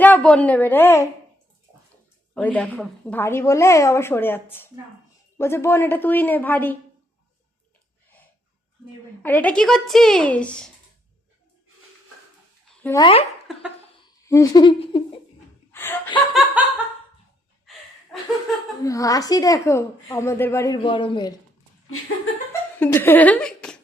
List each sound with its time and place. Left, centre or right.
0.0 s a woman's voice: centre
2.3 s a woman's voice: centre
9.2 s a woman's voice: centre
12.8 s speech: centre
14.3 s a woman's voice: centre
15.7 s chuckle: centre
16.1 s laughter: centre
18.8 s a woman's voice: centre
22.8 s speech: centre